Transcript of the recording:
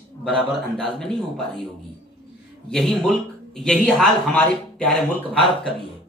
बराबर अंदाज में नहीं हो पा रही होगी। यही हाल हमारे प्यारे मुल्क भारत का भी है।